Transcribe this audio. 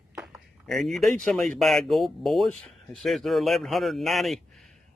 And you need some of these bad boys. It says they're 1,190.